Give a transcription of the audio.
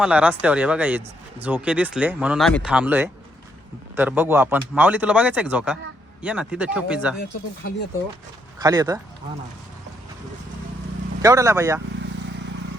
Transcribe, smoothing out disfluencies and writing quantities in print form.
मला रस्त्यावर हे बघा, हे झोके दिसले म्हणून आम्ही थांबलोय. तर बघू आपण. माऊली, तुला बघायचं आहे का झोका? ये ना, तिथं ठेव पिझ्झा. याच्यातून खाली येतो. खाली येतं. हा ना. केवढ्याला भैया?